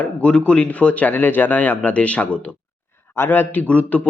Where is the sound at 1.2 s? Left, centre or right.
Left.